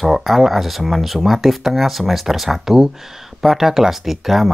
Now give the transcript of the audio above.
Soal asesmen sumatif tengah semester 1 pada kelas 3.